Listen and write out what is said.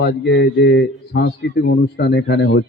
আজকে যে সাংস্কৃতিক অনুষ্ঠান এখানে হচ্ছে।